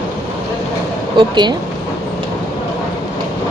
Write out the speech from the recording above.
Okay.